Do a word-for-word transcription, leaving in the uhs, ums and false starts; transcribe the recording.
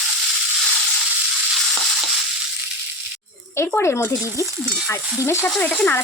এরপর এর মধ্যে দিয়ে দিচ্ছি ডিম, আর ডিমের সাথেও এটাকে নাড়া।